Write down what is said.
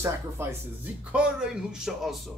Sacrifices. Zikarein hu sha'asa.